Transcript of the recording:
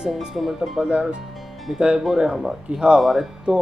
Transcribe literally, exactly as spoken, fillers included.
Instrument බලාරස් මිතයි බෝරේ හම කිහා වරෙත්තෝ.